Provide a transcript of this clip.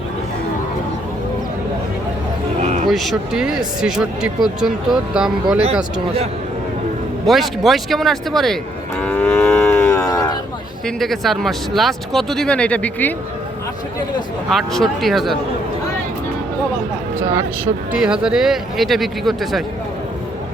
65-66 পর্যন্ত দাম বলে কাস্টমার। বয়স বয়স কেমন আসতে পারে? 3 থেকে 4 মাস। লাস্ট কত দিবেন এটা বিক্রি? 68,000। আচ্ছা, 68,000-এ এটা বিক্রি করতে চাই।